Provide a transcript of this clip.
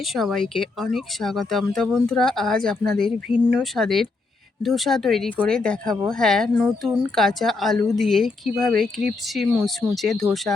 সবাইকে অনেক স্বাগতম। তো বন্ধুরা, আজ আপনাদের ভিন্ন স্বাদের ধোসা তৈরি করে দেখাবো। হ্যাঁ, নতুন কাঁচা আলু দিয়ে কিভাবে ক্রিপসি মুচমুচে ধোসা।